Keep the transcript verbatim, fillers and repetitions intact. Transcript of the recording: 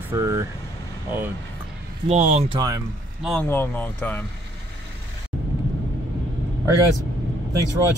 For a long time. Long, long, long time. All right, guys. Thanks for watching.